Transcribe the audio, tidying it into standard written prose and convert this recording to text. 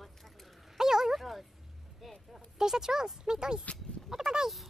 Ay, oo. There's a trolls. May toys. Ito pa, guys.